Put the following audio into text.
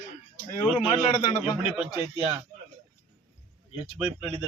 ಇವರು ಮಾತಾಡ್ತಾರಪ್ಪ. ಹೆಬ್ಬಣಿ ಪಂಚಾಯಿತಿಯ ಎಚ್ ಬೈಪ್ನಳ್ಳಿ.